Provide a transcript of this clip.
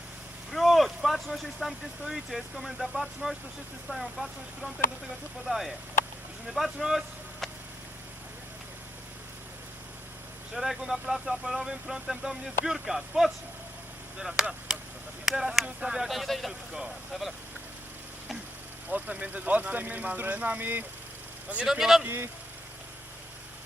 Wróć! Baczność jest tam, gdzie stoicie. Jest komenda baczność, to wszyscy stają baczność frontem do tego, co podaję. Drużyny baczność! W szeregu na placu apelowym frontem do mnie zbiórka. Spocznij! Teraz, raz. I teraz się ustawiacie szybciutko. Odstęp między drużynami Odstęp między drużynami. Trzy kroki.